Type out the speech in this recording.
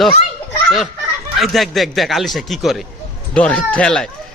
ধর, এই দেখ দেখ দেখ আলিশা কি করে ডরের ঠেলায়।